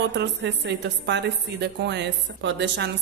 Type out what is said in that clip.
Outras receitas parecidas com essa, pode deixar nos